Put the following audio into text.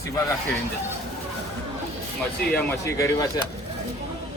बघा शेळींच्या म्हशी, या म्हशी गरीबाच्या.